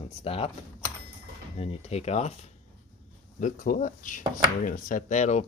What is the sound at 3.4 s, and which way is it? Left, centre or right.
Speech, left.